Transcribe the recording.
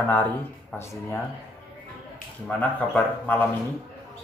Nari pastinya. Gimana kabar malam ini?